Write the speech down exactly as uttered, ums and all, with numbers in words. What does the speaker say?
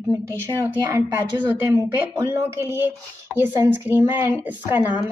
Pigmentation होती है and patches होते हैं मुंह पे, उन लोगों के लिए ये सनस्क्रीन है एंड इसका नाम।